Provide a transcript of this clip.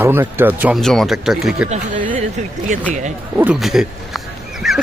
দারুণ একটা জমজমাট একটা ক্রিকেট উঠুকে।